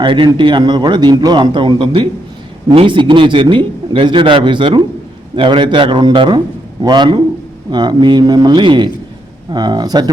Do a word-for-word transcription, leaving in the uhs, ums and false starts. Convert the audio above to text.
Identity అన్నది కూడా దీంట్లో అంతా ఉంటుంది. మీ సిగ్నేచర్ని గజిటెడ్ ఆఫీసరు ఎవరైతే అక్కడ ఉంటారో వాళ్ళు ఆ, మీ మిమ్మల్ని సర్టిఫై.